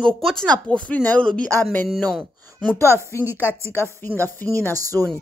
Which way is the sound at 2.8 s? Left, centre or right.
Right.